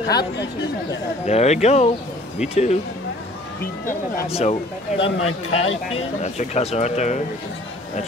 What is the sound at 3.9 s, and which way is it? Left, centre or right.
Speech, left.